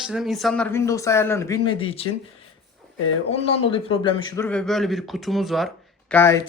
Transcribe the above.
İnsanlar Windows ayarlarını bilmediği için ondan dolayı problem yaşıyordur ve böyle bir kutumuz var. Gayet.